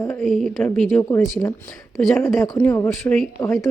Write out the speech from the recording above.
এইটার ভিডিও করেছিলাম। তো যারা দেখোনি অবশ্যই হয়তো।